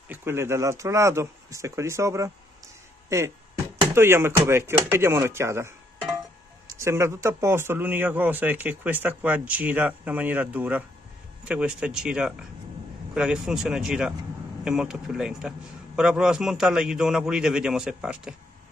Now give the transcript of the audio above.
E quella è dall'altro lato, questa è qua di sopra. E togliamo il coperchio e diamo un'occhiata. Sembra tutto a posto, l'unica cosa è che questa qua gira in una maniera dura, mentre questa gira, quella che funziona gira, è molto più lenta. Ora provo a smontarla, gli do una pulita e vediamo se parte.